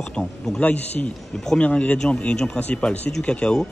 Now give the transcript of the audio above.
Donc là, ici, le premier ingrédient principal, c'est du cacao.